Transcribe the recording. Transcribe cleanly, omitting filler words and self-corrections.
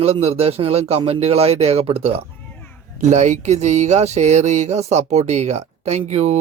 നിർദ്ദേശങ്ങളും കമൻറ്റുകളായി രേഖപ്പെടുത്തുക. ലൈക്ക് ചെയ്യുക, ഷെയർ ചെയ്യുക, സപ്പോർട്ട് ചെയ്യുക. Thank.